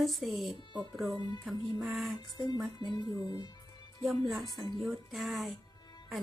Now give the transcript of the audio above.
เสพอบรมทำให้มากซึ่งมรรคนั้นอยู่ ย่อมละสังโยชน์ได้ อัน